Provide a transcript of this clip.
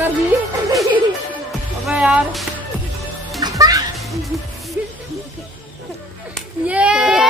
अबे यार। ये।